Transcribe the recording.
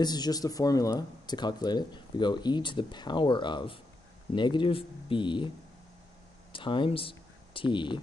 This is just the formula to calculate it. We go e to the power of negative b times t.